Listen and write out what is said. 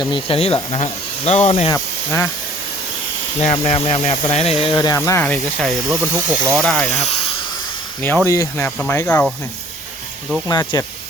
จะมีแค่นี้แหละนะฮะแล้วก็แหนบนะ แหนบตัวไหนเนี่ยแหนบหน้านี่จะใส่รถบรรทุก6ล้อได้นะครับ เหนียวดีแหนบสมัยเก่านี่ บรรทุกหน้า7